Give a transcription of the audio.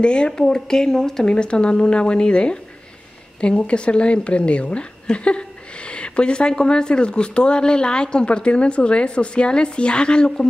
¿Por qué no? Hasta a mí me están dando una buena idea. Tengo que hacerla de emprendedora. Pues ya saben, comer, si les gustó, darle like, compartirme en sus redes sociales y háganlo como